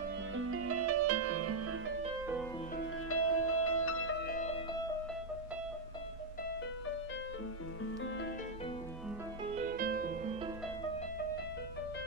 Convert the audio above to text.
(no speech)